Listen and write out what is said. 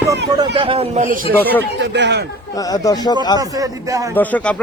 তথ্যটা দেখান মানুষের, দর্শক, দেখান। দর্শক।